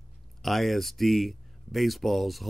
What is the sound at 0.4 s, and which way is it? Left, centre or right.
Speech, centre.